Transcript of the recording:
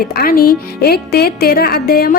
आणि 1 ते 13 अध्यायामध्ये.